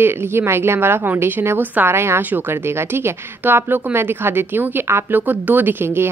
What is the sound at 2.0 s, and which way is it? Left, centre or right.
A woman's voice, right.